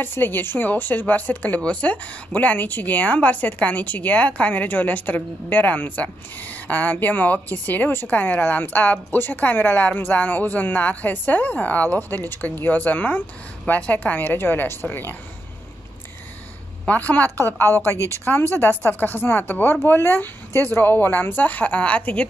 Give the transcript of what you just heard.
Sizlarga shunga o'xshash барсетка lar bo'lsa, bularni ichiga ham, барсетка ni ichiga kamera joylashtirib beramiz. Bemalol olib kelsanglar, o'sha kameralarimizni o'zini narxi esa alohida личка ga yozaman. Wi-Fi kamera joylashtirilgan. Marhamat qilib aloqaga chiqamiz. Доставка xizmati bor, bolalar. Tezroq olib olamiz. Atigi.